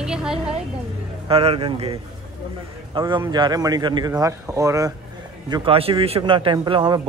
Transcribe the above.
हर हर गंगे, हर हर गंगे। अभी हम जा रहे हैं मणिकर्णिका घाट, और जो काशी विश्वनाथ टेम्पल है वहाँ पे।